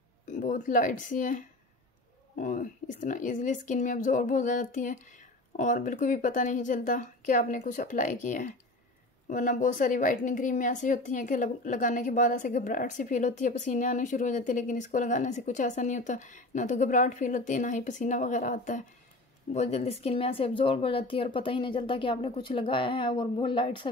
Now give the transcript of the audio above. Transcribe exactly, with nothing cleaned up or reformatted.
बहुत लाइट सी है और इस तरह ईज़िली स्किन में अब्जॉर्ब हो जाती है और बिल्कुल भी पता नहीं चलता कि आपने कुछ अप्लाई किया है। वरना बहुत सारी वाइटनिंग क्रीमें ऐसी होती हैं कि लगाने के बाद ऐसे घबराहट सी फील होती है, पसीने आने शुरू हो जाते हैं, लेकिन इसको लगाने से कुछ ऐसा नहीं होता, ना तो घबराहट फील होती है ना ही पसीना वगैरह आता है। बहुत जल्दी स्किन में ऐसे एब्जॉर्ब हो जाती है और पता ही नहीं चलता कि आपने कुछ लगाया है और बहुत लाइट सा।